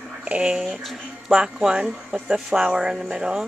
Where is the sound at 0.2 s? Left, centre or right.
Centre.